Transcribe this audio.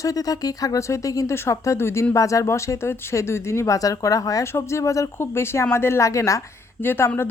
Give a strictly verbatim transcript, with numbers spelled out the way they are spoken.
খাগড়াছড়িতে থাকি, খাগড়াছড়িতে কিন্তু সপ্তাহে দুই দিন বাজার বসে, তো সেই দুই দিনই বাজার করা হয়। আর সবজির বাজার খুব বেশি আমাদের লাগে না, যেহেতু আমরা।